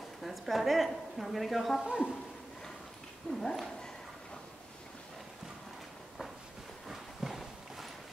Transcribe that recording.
That's about it. I'm gonna go hop on.